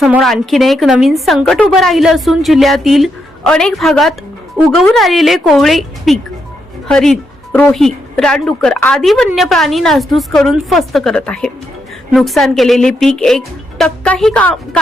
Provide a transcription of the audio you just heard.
समोर आणखीन एक नवीन संकट उभं राहिलं असून जिल्ह्यातील अनेक भागात उगवून आलेले कोवळे पीक हरिण, रोही, रानडुक्कर आदी वन्य प्राणी नासधूस करून फस्त करत आहे. नुकसान केलेले पीक एक टक्काही.